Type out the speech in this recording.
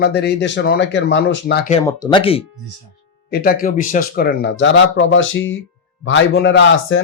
আপনাদের এই দেশের অনেকের মানুষ না খেয়ে মরতো নাকি? এটা কেউ বিশ্বাস করেন না। যারা প্রবাসী ভাই বোনেরা আছেন।